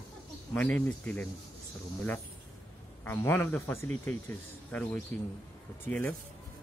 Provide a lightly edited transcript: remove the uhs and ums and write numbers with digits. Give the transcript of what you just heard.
My name is Dylan Serumula. I'm one of the facilitators that are working for TLF.